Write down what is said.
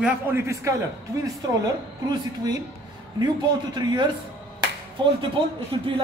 We have only this color, twin stroller, Cruizy Twin, newborn to 3 years, foldable. It will be.